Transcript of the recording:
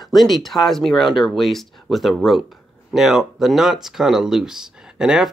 Lyndee ties me around her waist with a rope. Now, the knot's kind of loose, and